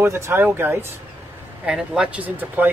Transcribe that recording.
The tailgate, and it latches into place.